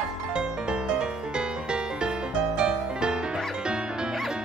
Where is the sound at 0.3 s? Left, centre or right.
Right.